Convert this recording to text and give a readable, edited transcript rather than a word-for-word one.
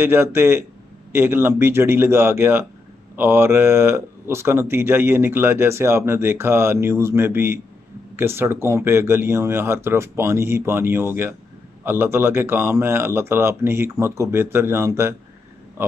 जाते एक लंबी जड़ी लगा गया और उसका नतीजा ये निकला, जैसे आपने देखा न्यूज़ में भी, कि सड़कों पे, गलियों में हर तरफ पानी ही पानी हो गया। अल्लाह ताला के काम है, अल्लाह ताला अपनी हिकमत को बेहतर जानता है।